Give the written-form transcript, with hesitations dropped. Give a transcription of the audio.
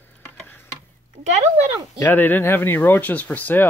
Gotta let them eat. Yeah, they didn't have any roaches for sale.